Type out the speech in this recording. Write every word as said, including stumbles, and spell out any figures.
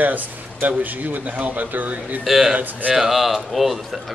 That was you in the helmet or in pads and Yeah, yeah. stuff. Uh, well, the th- I